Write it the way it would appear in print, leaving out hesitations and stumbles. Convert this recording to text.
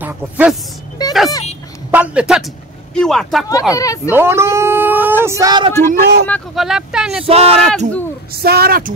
Ko fes, fes, balɗe tati. Iwa takko an. Non, non, Saratu, non. Makko ko laptane. Saratu, Saratu.